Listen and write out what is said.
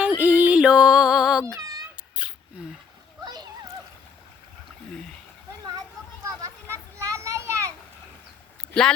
Ang ilog. Uy, mahadlok ko ba? Basta na si Lala yan.